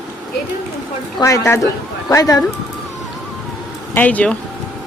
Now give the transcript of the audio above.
কয় দাদু, কয় দাদু, এই যে।